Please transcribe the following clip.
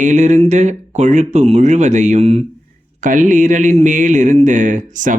மேலிருந்த கொழுப்பு முழுவதையும், கல்லீரலின் மேலிருந்த.